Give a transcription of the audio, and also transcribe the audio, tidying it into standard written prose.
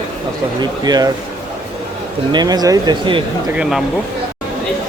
তারপর রিপেয়ার। তো নেমে যাই, দেখি এখান থেকে নামবো।